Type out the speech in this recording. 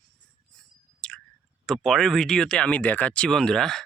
তো পরের ভিডিওতে আমি দেখাচ্ছি বন্ধুরা।